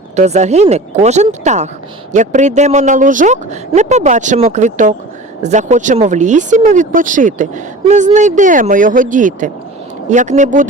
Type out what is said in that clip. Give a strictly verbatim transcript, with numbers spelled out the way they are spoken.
То загине кожен птах. Як прийдемо на лужок, не побачимо квіток. Захочемо в лісі ми відпочити, не знайдемо його, діти. Як не буде.